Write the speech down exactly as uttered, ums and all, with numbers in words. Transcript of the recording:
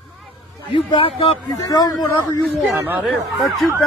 You back up, you film whatever you want. I'm out here. But you back.